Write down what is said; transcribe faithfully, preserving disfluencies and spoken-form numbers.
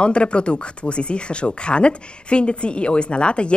Andere Produkte, die Sie sicher schon kennen, finden Sie in unseren Läden.